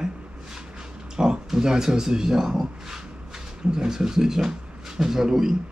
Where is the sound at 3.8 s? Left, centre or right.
Centre.